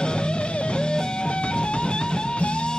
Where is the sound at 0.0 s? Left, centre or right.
Left.